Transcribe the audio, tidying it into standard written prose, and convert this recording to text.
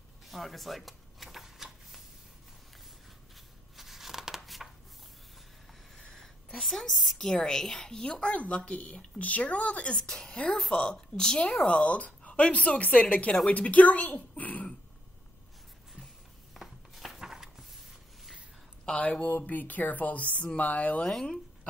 August like, that sounds scary. You are lucky. Gerald is careful. Gerald. I'm so excited. I cannot wait to be careful. I will be careful smiling.